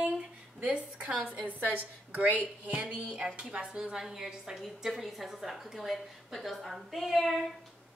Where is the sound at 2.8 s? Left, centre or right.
Centre.